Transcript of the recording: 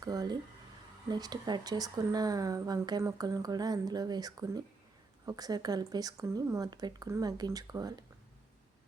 Next cut చేసుకున్న వంకాయ ముక్కలను కూడా అందులో వేసుకుని ఒకసారి కలిపేసుకుని మూత పెట్టుకుని మగ్గించుకోవాలి.